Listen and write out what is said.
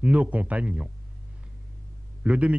Nos compagnons. Le demi.